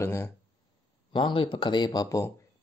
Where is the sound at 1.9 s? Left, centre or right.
Left.